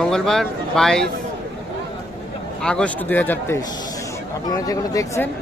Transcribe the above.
মঙ্গলবার 22 আগস্ট 2023। আপনারা যেগুলো দেখছেন।